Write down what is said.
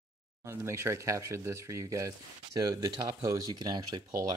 I wanted to make sure I captured this for you guys. So the top hose you can actually pull out.